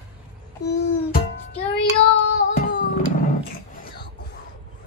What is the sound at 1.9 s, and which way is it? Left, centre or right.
Child singing, left.